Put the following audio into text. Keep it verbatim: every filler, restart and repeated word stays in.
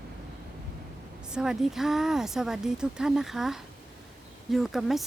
สวัสดีค่ะ สวัสดีทุกท่านนะคะ อยู่กับแม่